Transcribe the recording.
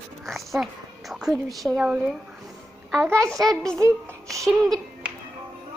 Arkadaşlar, çok kötü bir şeyler oluyor. Arkadaşlar, bizim şimdi.